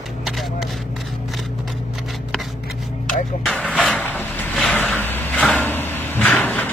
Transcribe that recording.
Ay, compa.